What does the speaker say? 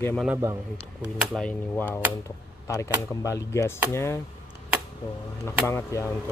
Bagaimana bang untuk Winfly ini? Wow, untuk tarikan kembali gasnya, oh, enak banget ya.